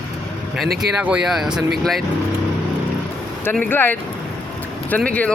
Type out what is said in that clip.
Heineken ako ya, San Mig Light. San Mig Light. San Miguel.